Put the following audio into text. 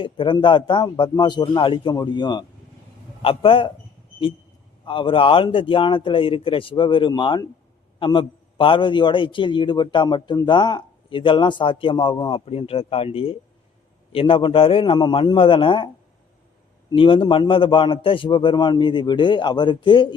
பிறந்தாதான் பத்மாசுரனை அழிக்க முடியும். அப்ப அவர் ஆழ்ந்த தியானத்துல இருக்கிற சிவபெருமான் நம்ம பார்வதியோட இச்சையில் ஈடுபட்டா மட்டும்தான் இதெல்லாம் சாத்தியமாகும். அப்படின்றக்காண்டி என்ன பண்றாரு, நம்ம மன்மதனை, நீ வந்து மன்மத பானத்தை சிவபெருமான் மீது விடு, அவருக்கு